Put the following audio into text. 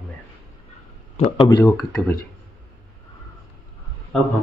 तो अभी देखो कितने बजे। अब हम।